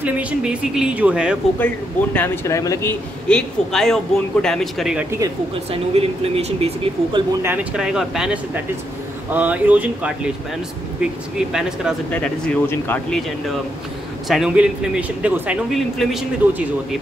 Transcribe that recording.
Inflammation basically जो है focal bone damage कराएगा, मतलब कि एक foci of bone को डैमेज करेगा, ठीक है। Focal synovial inflammation basically focal bone damage कराएगा, और pannus that is erosion cartilage, pannus basically pannus करा सकता है, that is erosion cartilage. And synovial inflammation, देखो साइनोवियल इन्फ्लेमेशन में दो चीज़ें होती है।